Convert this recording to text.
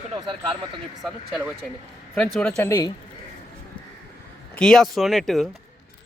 ఒకసారి కారు మొత్తం చూపిస్తాను, చలో వచ్చేయండి ఫ్రెండ్స్. చూడొచ్చండి, కియా సోనెట్.